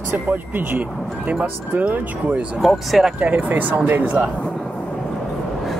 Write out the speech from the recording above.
Que você pode pedir. Tem bastante coisa. Qual que será que é a refeição deles lá?